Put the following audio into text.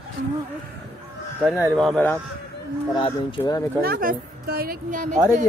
کاری نداری با هم برم؟ قبل اینکه برم یه کاری می‌کنم. نه بس direct می‌گم. آره.